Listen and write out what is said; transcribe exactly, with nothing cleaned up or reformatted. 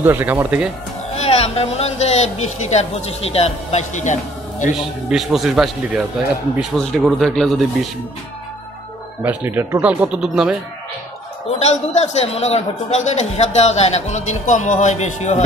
আসে খামার থেকে? হ্যাঁ, আমরা মনে হয় যে বিশ লিটার, পঁচিশ লিটার, বাইশ লিটার। বিশ বিশ পঁচিশ বাইশ লিটার। তো বিশ পঁচিশটা গরু থাকলে যদি বিশ বাইশ লিটার, টোটাল কত দুধ নামে? টোটাল দুধ আছে মনে করেন, টোটাল তো এটা হিসাব দেওয়া যায় না, কোনোদিন কমও হয় বেশিও হয়।